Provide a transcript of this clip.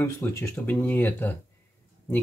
Случае, чтобы не это, не